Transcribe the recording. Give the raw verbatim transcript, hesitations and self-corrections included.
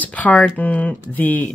Pardon the